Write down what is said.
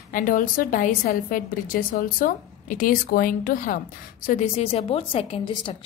And also disulfide bridges also it is going to have. So this is about secondary structure.